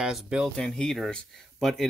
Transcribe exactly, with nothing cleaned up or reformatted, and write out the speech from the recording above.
Has built-in heaters, but it